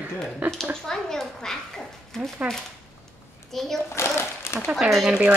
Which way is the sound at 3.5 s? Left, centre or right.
Centre.